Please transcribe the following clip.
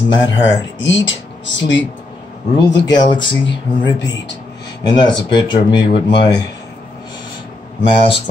Isn't that hard? Eat, sleep, rule the galaxy, repeat. And that's a picture of me with my mask.